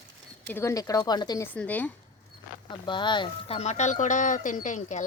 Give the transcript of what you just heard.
ఇదిగోండి ఇక్కడ పండు తినేసింది. అబ్బా, టమాటాలు కూడా తింటే ఇంకెలా.